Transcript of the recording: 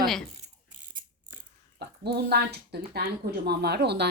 Ne? Bak bu bundan çıktı. Bir tane kocaman vardı ondan.